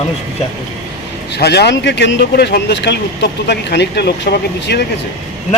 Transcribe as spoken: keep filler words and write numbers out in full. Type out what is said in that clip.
মানুষ বিচার করবে। শাহজাহানকে কেন্দ্র করে সন্দেশখালীর উত্তপ্ততা কি খানিকটা লোকসভাকে পিছিয়ে রেখেছে? না।